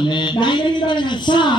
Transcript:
Naende nindore Nyasaye.